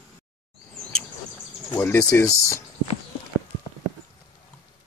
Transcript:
Well, this is